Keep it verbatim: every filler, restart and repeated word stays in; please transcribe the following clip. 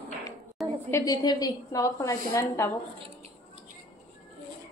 Thepdi thepdi nogo thanglai sinani tabuk.